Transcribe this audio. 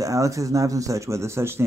Alex's Knives and Such, where the such stand.